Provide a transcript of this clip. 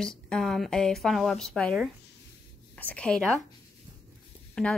A funnel web spider, a cicada, another.